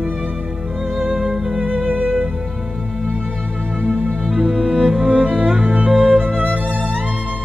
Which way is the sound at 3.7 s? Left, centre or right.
Right.